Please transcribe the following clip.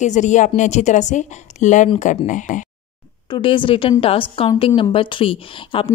के ज़रिए आपने अच्छी तरह से लर्न करना है। Today's written task counting number 3। आपने।